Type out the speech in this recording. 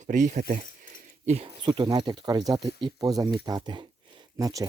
Приїхати і суто, знаєте, як то кажуть, взяти і позамітати. Наче.